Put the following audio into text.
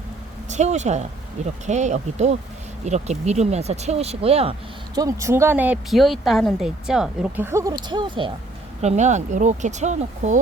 채우셔요. 이렇게 여기도 이렇게 밀으면서 채우시고요. 좀 중간에 비어있다 하는 데 있죠? 이렇게 흙으로 채우세요. 그러면 이렇게 채워놓고.